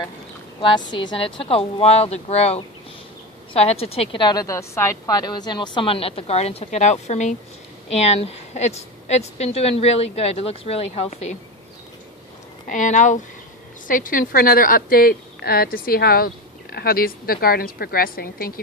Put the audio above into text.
Last season. It took a while to grow, so I had to take it out of the side plot it was in. Well, someone at the garden took it out for me, and it's been doing really good. It looks really healthy. And I'll stay tuned for another update to see how the garden's progressing. Thank you.